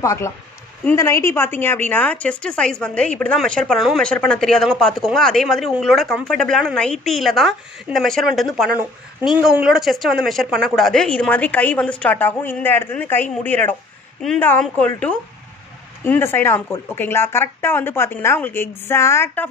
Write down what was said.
பார்க்கலாம். இந்த நைட்டி பார்த்தீங்க அப்படின்னா செஸ்ட் சைஸ் வந்து இப்படி தான் மெஷர் பண்ணணும். மெஷர் பண்ண தெரியாதவங்க பார்த்துக்கோங்க. அதே மாதிரி உங்களோட கம்ஃபர்டபுளான நைட்டியில் தான் இந்த மெஷர்மெண்ட் வந்து பண்ணணும். நீங்கள் உங்களோட செஸ்ட்டை வந்து மெஷர் பண்ணக்கூடாது. இது மாதிரி கை வந்து ஸ்டார்ட் ஆகும். இந்த இடத்துலேருந்து கை முடியிற இடம், இந்த ஆம்கோல் டு இந்த சைடு ஆம்கோல், ஓகேங்களா? கரெக்டாக வந்து பார்த்தீங்கன்னா உங்களுக்கு எக்ஸாக்டாக.